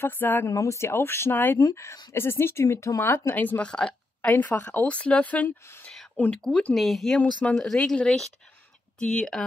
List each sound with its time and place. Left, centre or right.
0.0 s speech: left
0.5 s speech: left
1.6 s speech: left
2.1 s speech: left
3.0 s speech: left
3.6 s speech: centre
4.3 s speech: left; by 9.4 s centre